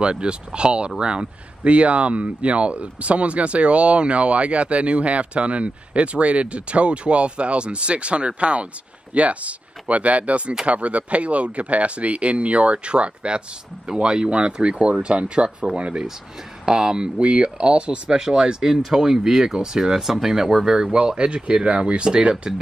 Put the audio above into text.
But just haul it around. You know, someone's gonna say, oh no, I got that new half ton and it's rated to tow 12,600 pounds. Yes, but that doesn't cover the payload capacity in your truck. That's why you want a 3/4 ton truck for one of these. We also specialize in towing vehicles here. That's something that we're very well educated on. We've stayed up to